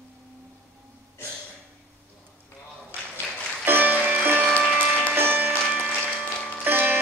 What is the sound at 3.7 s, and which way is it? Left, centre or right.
Music, right.